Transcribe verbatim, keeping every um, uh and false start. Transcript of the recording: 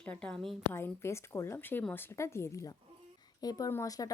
মশলাটা আমি fine paste করলাম, সেই মশলাটা দিয়ে দিলাম। এরপর মশলাটা।